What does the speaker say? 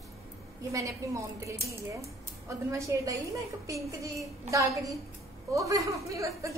ये मैंने अपनी मॉम के लिए भी लिया है। और मैं शेड I ना एक पिंक जी डार्क जी, वो मैं मम्मी वास्ते।